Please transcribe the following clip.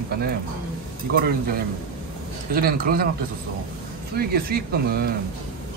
그러니까는 이거를 이제 예전에는 그런 생각도 했었어. 수익의 수익금은.